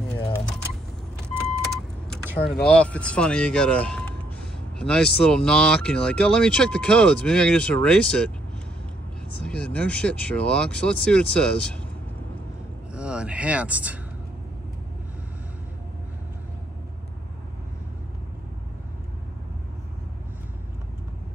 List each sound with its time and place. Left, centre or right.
2.3 s speech: left
2.6 s speech: centre
9.4 s speech: centre
12.9 s speech: centre